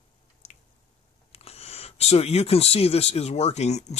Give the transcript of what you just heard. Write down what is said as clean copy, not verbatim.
So you can see this is working.